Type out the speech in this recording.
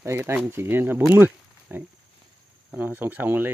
Đây cái tay chỉ lên là 40. Đấy. Nó song song lên.